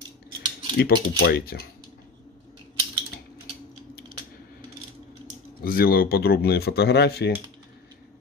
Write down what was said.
И покупайте. Сделаю подробные фотографии.